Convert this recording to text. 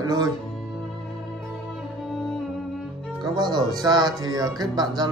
Nơi. Các bác ở xa thì kết bạn Zalo.